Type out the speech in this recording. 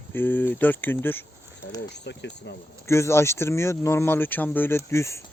4 gündür Sabah uçsa kesin alır. Göz açtırmıyor. Normal uçan böyle düz.